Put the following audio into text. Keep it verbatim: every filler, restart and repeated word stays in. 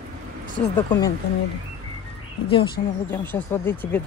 Все с документами идут. Идем, Шанель, идем. Сейчас воды тебе.